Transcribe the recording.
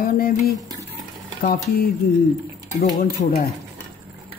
ने भी काफ़ी रोगन छोड़ा है।